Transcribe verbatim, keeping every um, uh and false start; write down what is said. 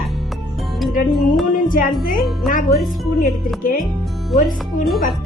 இது ரெண்டு மூணும் சேர்ந்து நான் ஒரு ஸ்பூன் எடுத்திருக்கேன். ஒரு ஸ்பூனு.